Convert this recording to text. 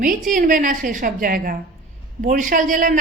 চিনবে না সেসব জায়গা। বরিশাল জেলার।